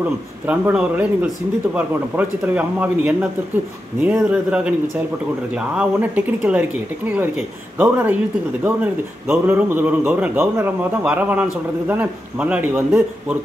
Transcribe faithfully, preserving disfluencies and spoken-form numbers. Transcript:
திரு அன்பன் அவர்களே, நீங்கள் சிந்தித்து பார்க்க வேண்டும். புரட்சித் தலைவி அம்மாவின் எண்ணத்திற்கு நேர் எதிராக நீங்கள் செயல்பட்டு கொண்டிருக்கலாம். ஆ ஒன்று டெக்னிக்கல் அறிக்கை, டெக்னிக்கல் அறிக்கை கவர்னரை இழுத்துக்கிறது, கவர்னர் இழுத்து, கவர்னரும் முதல்வரும் கவர்னர் கவர்னர் அம்மா தான் வரவேணான்னு சொல்கிறதுக்கு தானே மல்லாடி வந்து ஒரு.